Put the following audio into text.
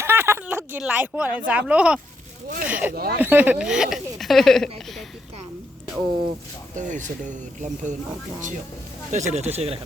เรากินหลายหัวเลย3 โล ไหนจะได้ติดตามโอ เต้ยเสดิร์ดลำเพลิน Official เต้ยเสด็จซื่อๆกันเลยครับ